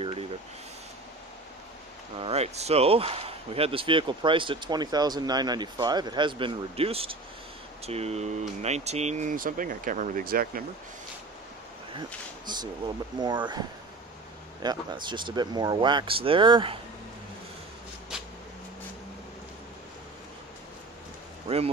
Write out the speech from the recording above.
Either. Alright, so we had this vehicle priced at $20,995. It has been reduced to 19 something. I can't remember the exact number. Let's see a little bit more. Yeah, that's just a bit more wax there. Rim.